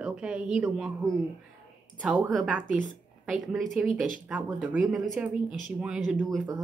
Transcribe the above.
Okay, he the one who told her about this fake military that she thought was the real military, and she wanted to do it for her.